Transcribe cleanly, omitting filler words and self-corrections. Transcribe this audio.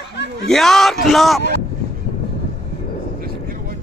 यार ला।